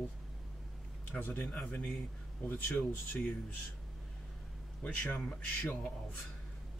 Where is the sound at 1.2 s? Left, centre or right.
Left.